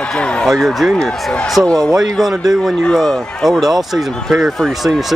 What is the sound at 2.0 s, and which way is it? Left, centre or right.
Speech, centre.